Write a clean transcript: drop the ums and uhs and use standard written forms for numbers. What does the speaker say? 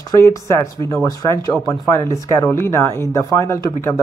Straight sets win over French Open finalist Carolina in the final to become the